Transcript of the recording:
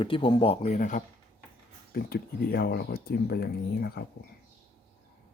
จุดที่ผมบอกเลยนะครับ เป็นจุด EDL เราก็จิ้มไปอย่างนี้นะครับผม